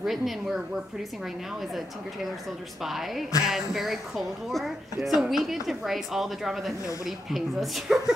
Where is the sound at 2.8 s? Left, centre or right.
Centre.